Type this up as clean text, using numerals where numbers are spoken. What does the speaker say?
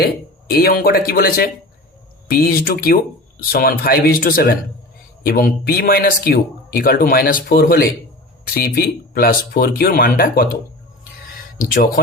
এই অঙ্কটা কি বলেছে? P is to Q সমান 5:7 এবং P minus Q equal to -4 হলে 3P plus 4 কিউর মানটা কত? যখন